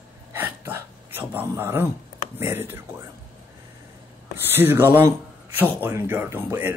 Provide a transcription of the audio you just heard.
Hətta çobanların meridir qoyun. Siz qalan çox oyun gördüm bu eldə.